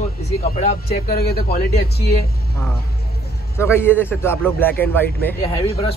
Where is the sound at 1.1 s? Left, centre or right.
Left.